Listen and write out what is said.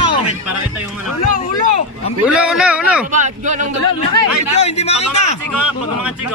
Para kita yung ano. Ulo, ulo! Ulo, ulo, ulo. Ay, Joe, hindi makita. Pag mga.